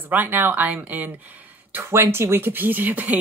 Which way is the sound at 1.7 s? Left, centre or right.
Right.